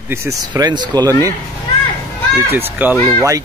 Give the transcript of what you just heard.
This is French colony, which is called White.